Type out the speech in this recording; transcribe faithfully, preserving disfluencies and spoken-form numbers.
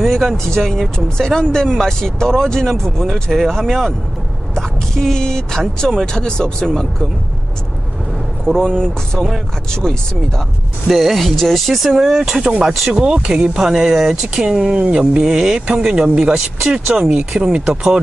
외관 디자인이 좀 세련된 맛이 떨어지는 부분을 제외하면 딱히 단점을 찾을 수 없을 만큼 그런 구성을 갖추고 있습니다. 네, 이제 시승을 최종 마치고 계기판에 찍힌 연비, 평균 연비가 십칠 점 이 킬로미터 퍼.